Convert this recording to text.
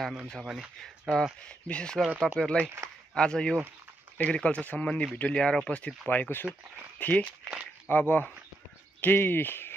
चाहनुहुन्छ भने। र विशेष गरेर तपाईँहरूलाई आज यो एग्रिकल्चर सम्बन्धी भिडियो ल्याएर उपस्थित भएको थिएँ। अब केही।